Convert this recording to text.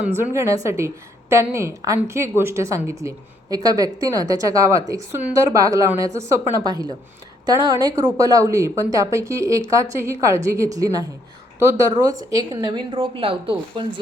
समजून घेण्यासाठी त्यांनी आणखी एक गोष्ट सांगितली. एका व्यक्तीनं त्याच्या गावात एक सुंदर बाग लावण्याचं स्वप्न पाहिलं. त्यानं अनेक रोपं लावली, पण त्यापैकी एकाचीही काळजी घेतली नाही. तो दररोज एक नवीन रोप लावतो, पण.